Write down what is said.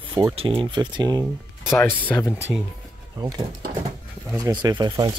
14, 15, size 17. Okay. I was gonna say if I find